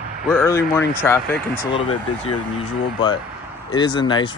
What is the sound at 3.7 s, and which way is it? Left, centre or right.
Speech, centre.